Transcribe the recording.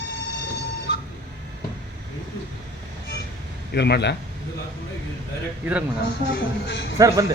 ಇದ್ರಲ್ಲಿ ಮಾಡಲಾ? ಇದ್ರಾಗ ಮಾಡ ಸರ್, ಬಂದೆ.